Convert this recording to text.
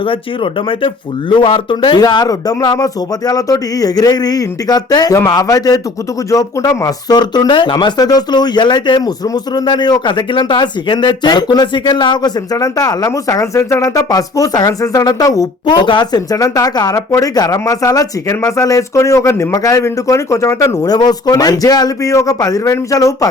వచ్చి రొడ్డమైతే ఫుల్ వారుతుండే. ఇక ఆ రొడ్డంలో ఆమె సోపతిగాలతోటి ఎగిరెగిరి ఇంటికి వస్తే ఇక మా అవ్వ అయితే తుక్కు తుక్కు జోపుకుంటా మస్తు వరుతుండే. నమస్తే దోస్తులు, ఇయ్యాలైతే ముసురు ముసురుందని ఒక అర్ధ కిలంతా చికెన్ తెచ్చి కడుక్కున్న చికెన్ లా ఒక చెంచాడంతా అల్లము, సగం చెంచాడంతా పసుపు, సగం చెంచాడంతా ఉప్పు, ఒక చెంచాడంతా కారపొడి, గరం మసాలా, చికెన్ మసాలా వేసుకొని ఒక నిమ్మకాయ విండుకొని కొంచెం అంతా నూనె పోసుకొని మంచిగా కలిపి ఒక 10-20 నిమిషాలు.